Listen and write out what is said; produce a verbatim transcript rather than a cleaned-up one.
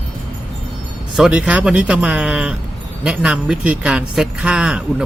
สวัสดีครับ วันนี้จะมา แนะนำวิธีการเซตค่าอุณห